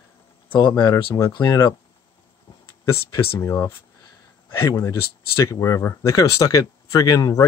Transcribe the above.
That's all that matters. I'm going to clean it up. This is pissing me off. I hate when they just stick it wherever. They could have stuck it friggin' right.